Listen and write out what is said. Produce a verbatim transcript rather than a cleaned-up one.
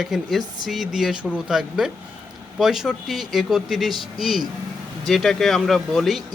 দেখেন S C দিয়ে শুরু থাকবে, পঁয়ষট্টি একত্রিশ ই, যেটাকে আমরা বলি।